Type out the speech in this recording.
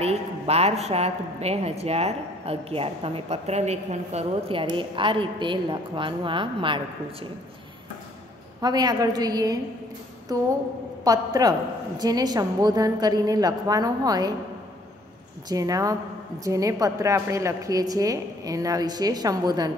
તારીખ 12/7/2011. તમે પત્ર લેખન કરો ત્યારે આ રીતે લખવાનું આ માળખું છે. હવે આગળ જોઈએ તો પત્ર જેને સંબોધન કરીને લખવાનો હોય, જેને પત્ર આપણે લખીએ છીએ એના વિશે સંબોધન.